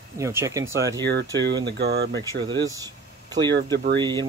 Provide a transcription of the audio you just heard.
You know, check inside here too in the guard, make sure that it is clear of debris and